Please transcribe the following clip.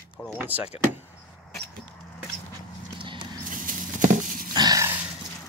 Hold on one second.